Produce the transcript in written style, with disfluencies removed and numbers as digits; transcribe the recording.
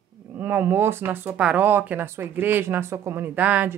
Um almoço na sua paróquia, na sua igreja, na sua comunidade.